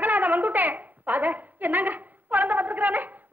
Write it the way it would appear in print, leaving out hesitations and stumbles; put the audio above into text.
நான் வந்துட்டேன். ஃபாதர், என்னங்க குழந்தை வந்திருக்கிறானே.